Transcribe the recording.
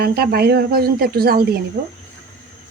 বাইরে হওয়া পর্যন্ত একটু জাল দিয়ে নিব।